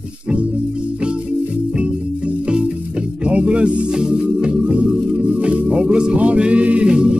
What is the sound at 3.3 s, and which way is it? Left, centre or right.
Music, right.